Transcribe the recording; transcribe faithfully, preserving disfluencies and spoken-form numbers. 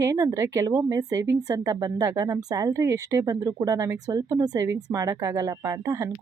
ಏನಂದರೆ ಕೆಲವೊಮ್ಮೆ ಸೇವಿಂಗ್ಸ್ ಅಂತ ಬಂದಾಗ ನಮ್ಮ ಸ್ಯಾಲ್ರಿ ಎಷ್ಟೇ ಬಂದರೂ ಕೂಡ ನಮಗೆ ಸ್ವಲ್ಪನೂ ಸೇವಿಂಗ್ಸ್ ಮಾಡೋಕ್ಕಾಗಲ್ಲಪ್ಪ ಅಂತ. ಅನ್ಕೊ.